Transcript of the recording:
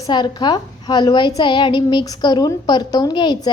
सारखा हलवायचा आहे आणि मिक्स करून परतवून घ्यायचा.